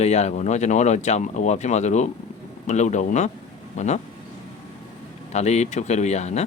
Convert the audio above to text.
ရတယ်ပေါ့နော်ကျွန်တော်ကတော့ကြာဟိုဖြစ်မှာဆိုလို့မလုပ်တော့ဘူးနော်။မနော်ဒါလေးဖြုတ်ခဲ့လို့ရတယ်နော်။